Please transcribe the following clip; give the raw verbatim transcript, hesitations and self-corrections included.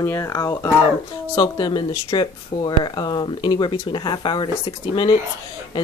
I'll um, soak them in the strip for um, anywhere between a half hour to sixty minutes, and